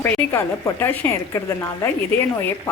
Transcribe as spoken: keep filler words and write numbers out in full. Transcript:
கத்திரிக்காயில் potassium இருக்கிறதுனால இதய நோயை.